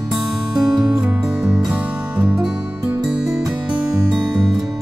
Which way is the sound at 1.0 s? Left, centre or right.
Centre.